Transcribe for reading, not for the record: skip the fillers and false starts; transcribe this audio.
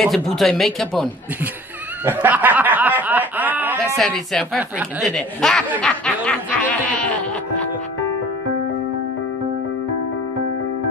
To put my makeup on. That sounded South African, didn't it?